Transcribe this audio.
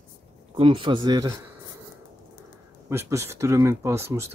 Como fazer, mas depois futuramente posso mostrar.